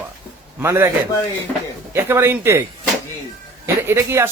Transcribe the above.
মানে দেখেন, একেবারে ইনটেক। এটা কি?